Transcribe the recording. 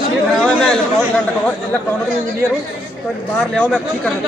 खराब है, मैं इलेक्ट्रॉनिक इंजीनियर हूँ, तो बाहर ले आओ, मैं ठीक कर।